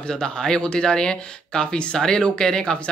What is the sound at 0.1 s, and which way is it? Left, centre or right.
Speech, left.